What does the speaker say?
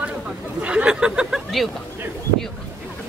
竜か。竜か。